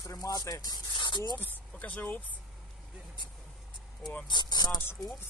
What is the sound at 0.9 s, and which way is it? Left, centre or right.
Speech, left.